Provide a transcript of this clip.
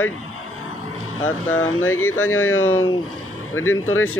At nakikita nyo yung Redemptorist.